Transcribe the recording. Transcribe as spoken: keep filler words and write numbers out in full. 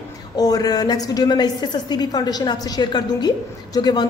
और next video में मैं इससे सस्ती भी फाउंडेशन आपसे शेयर कर दूंगी जो कि वन।